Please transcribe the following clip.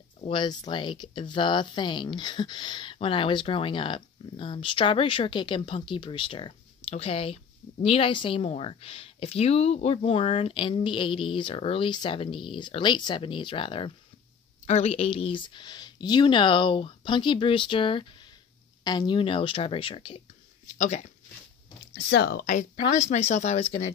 Was like the thing when I was growing up. Strawberry Shortcake and Punky Brewster. Okay? Need I say more? If you were born in the 80s or early 70s, or late 70s rather, early 80s, you know Punky Brewster and you know Strawberry Shortcake. Okay. So I promised myself I was going to